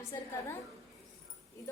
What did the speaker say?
చూసారు కదా. ఇది.